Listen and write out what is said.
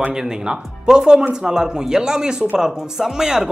வாங்கியிருந்தீங்கன்னா performance நல்லா இருக்கும், எல்லாமே சூப்பராக இருக்கும், செம்மையாக இருக்கும்.